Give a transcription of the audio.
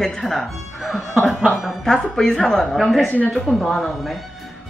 괜찮아. 5번 이상은 어때? 명세 씨는 조금 더 하나 보네.